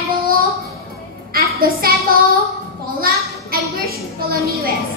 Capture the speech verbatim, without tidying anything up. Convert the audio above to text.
At the symbol for luck and wish for the new year.